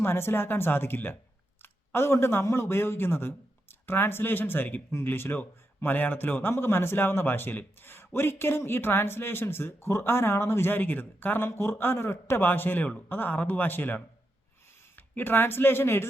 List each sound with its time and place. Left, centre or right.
0.0 s a man's voice: left